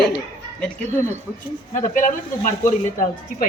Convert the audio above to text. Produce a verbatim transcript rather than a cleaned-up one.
મેં કીધું ને પૂછ્યું. ના તો પેલા નથી કીધું મારે કોરી લેતા આવજો, ચીપાઈ.